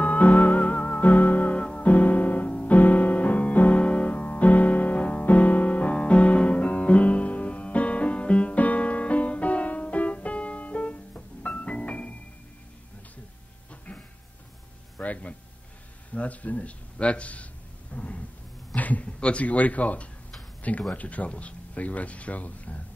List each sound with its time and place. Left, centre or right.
0.0 s music: left
13.7 s vehicle: left
15.0 s a sound: left
20.9 s speech: left